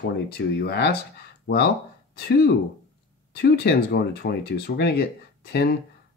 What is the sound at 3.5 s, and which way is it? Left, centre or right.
Speech, left.